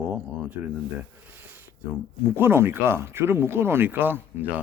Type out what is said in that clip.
저랬는데 좀 묶어 놓으니까, 줄을 묶어 놓으니까 이제.